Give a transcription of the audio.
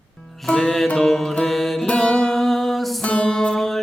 Re, do, re, la, sol.